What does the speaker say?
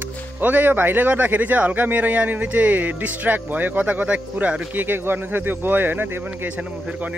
Okay, यो भाइले गर्दाखेरि चाहिँ हल्का मेरो यहाँनिर चाहिँ डिस्ट्र्याक्ट भयो, कता कता कुराहरू के के गर्नु थियो त्यो गयो होइन। त्यो पनि केही छैन, म फेरि कन्टिन्यू।